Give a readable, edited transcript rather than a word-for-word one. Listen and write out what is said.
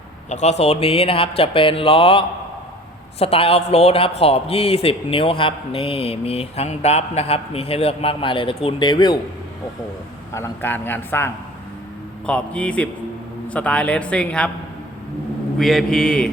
แล้วก็โซนนี้นะครับจะเป็นล้อ สไตล์ออฟโรดนะครับ ขอบ 20 นิ้วครับ นี่มีทั้งดับนะครับ มีให้เลือกมากมายเลยตระกูลเดวิลโอ้โหอลังการงานสร้าง ขอบ 20 สไตล์ racing ครับ VIP.